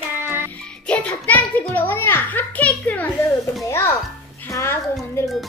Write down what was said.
제 닭다리틱으로 오늘은 핫케이크를 만들어 볼 건데요. 자, 그럼 만들어 볼게요.